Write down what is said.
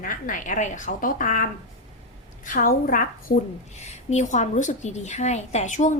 นะไหนอะไรกับเขาก็ตาม เขารักคุณ มีความรู้สึกดีๆให้ แต่ช่วง